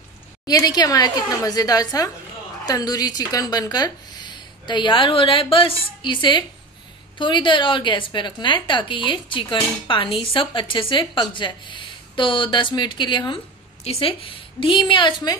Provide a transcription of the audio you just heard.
ये देखिए हमारा कितना मज़ेदार सा तंदूरी चिकन बनकर तैयार हो रहा है। बस इसे थोड़ी देर और गैस पे रखना है ताकि ये चिकन पानी सब अच्छे से पक जाए। तो 10 मिनट के लिए हम इसे धीमी आंच में।